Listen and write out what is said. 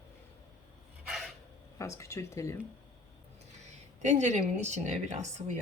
Biraz küçültelim. Tenceremin içine biraz sıvı yağ.